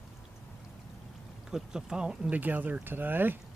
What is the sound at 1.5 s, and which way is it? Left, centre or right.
Speech, centre.